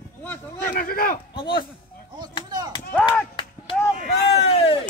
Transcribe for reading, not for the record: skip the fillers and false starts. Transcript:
Awas, awas. Awas.